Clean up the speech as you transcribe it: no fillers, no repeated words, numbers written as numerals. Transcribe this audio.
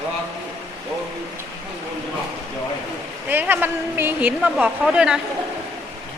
เองถ้ามันมีหินมาบอกเขาด้วยนะ